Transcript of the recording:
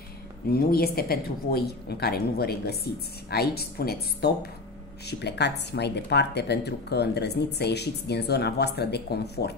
Nu este pentru voi, în care nu vă regăsiți. Aici spuneți stop și plecați mai departe pentru că îndrăzniți să ieșiți din zona voastră de confort.